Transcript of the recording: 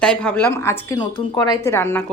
তাই ভাবলাম আজকে নতুন কড়াইতে রান্না।